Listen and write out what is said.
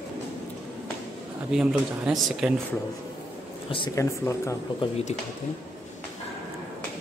अभी हम लोग जा रहे हैं सेकेंड फ्लोर, और सेकेंड फ्लोर का आप लोग का व्यू दिखाते हैं।